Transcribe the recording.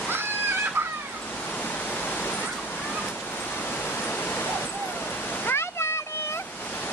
Hi, Daddy.